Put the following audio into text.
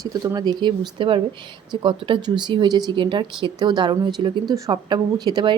তো তোমরা দেখেই বুঝতে পারবে যে কতটা জুসি হয়েছে চিকেনটা, আর খেতেও দারুণ হয়েছিল। কিন্তু সবটা বুবু খেতে পারে।